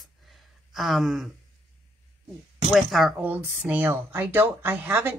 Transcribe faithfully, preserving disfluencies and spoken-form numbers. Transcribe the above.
um, with our old snail. I don't, I haven't